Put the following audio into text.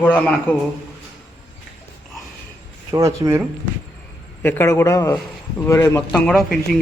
కూడా మనకు చూడొచ్చు మీరు, ఎక్కడ కూడా వేరే మొత్తం కూడా ఫినిషింగ్.